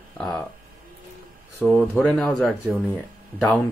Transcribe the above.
So ধরে নেওয়া যাক যে উনি ডাউন।